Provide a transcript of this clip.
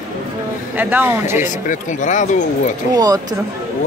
É da onde? Esse preto com dourado ou o outro? O outro.